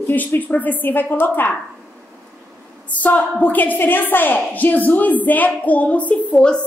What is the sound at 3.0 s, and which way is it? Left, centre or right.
A woman's voice, left.